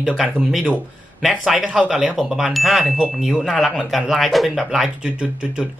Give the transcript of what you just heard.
เดียวกันคือมันไม่ดุ max size ก็เท่ากันเลยครับผมประมาณ 5-6 นิ้วน่ารักเหมือนกันลายจะเป็นแบบลายจุดๆๆๆ